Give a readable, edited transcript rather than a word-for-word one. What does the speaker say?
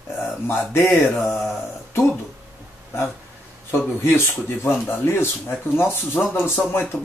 madeira, tudo, né? Sob o risco de vandalismo, é que os nossos vândalos são muito